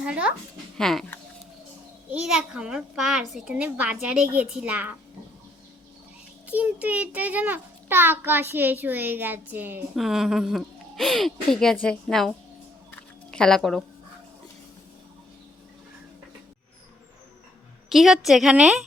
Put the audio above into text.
ধরো। হ্যাঁ। এই দেখো আমার পার্স, এখানে বাজারে গেছিলাম, কিন্তু এটা যেন টাকা শেষ হয়ে গেছে। ঠিক আছে, নাও খেলা করো। কি হচ্ছে এখানে?